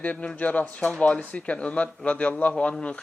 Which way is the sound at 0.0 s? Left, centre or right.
Left.